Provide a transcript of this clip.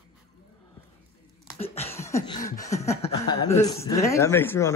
That makes me want.